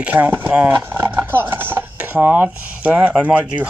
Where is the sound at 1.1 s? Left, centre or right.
Right.